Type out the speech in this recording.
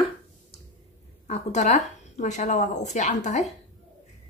Aan ku daraa, maasha Allah, waa u fiican tahay.